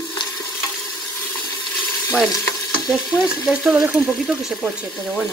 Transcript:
Bueno, después de esto lo dejo un poquito que se poche, pero bueno.